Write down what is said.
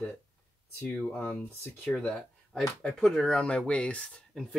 It to secure that. I put it around my waist and